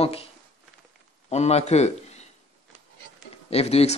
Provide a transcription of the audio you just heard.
Donc on a que f de x.